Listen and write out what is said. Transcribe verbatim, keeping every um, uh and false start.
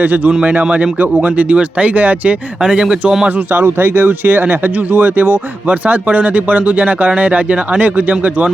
છે. જૂન મહિનામાં જેમ કે ઓગણત્રીસ દિવસ થઈ ગયા છે અને જેમ કે ચોમાસું ચાલુ થઈ ગયું છે અને હજુ જુઓ તેવો વરસાદ પડ્યો નથી, પરંતુ જેના કારણે રાજ્યના અનેક જેમ કે ઝોન.